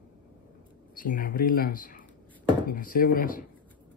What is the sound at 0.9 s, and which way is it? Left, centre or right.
Speech, left.